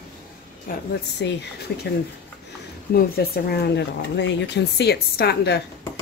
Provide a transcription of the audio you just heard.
But let's see if we can move this around at all. There you can see it's starting to